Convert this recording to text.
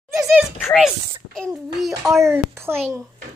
This is Chris, and we are playing.